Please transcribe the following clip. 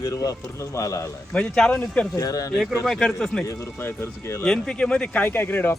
वगैरे वापरूनच माल आलाय. म्हणजे चारानेच खर्च आहे. चारानेच. एक रुपया खर्चच नाही. एक रुपया खर्च केला. एनपीके मध्ये काय काय ग्रेड?